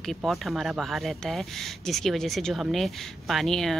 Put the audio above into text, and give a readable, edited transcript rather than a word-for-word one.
कि पॉट हमारा बाहर रहता है, जिसकी वजह से जो हमने पानी।